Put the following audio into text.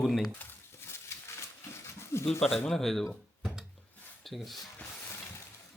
নেই, দুই পাটাই মনে হয়ে যাবো। ঠিক আছে।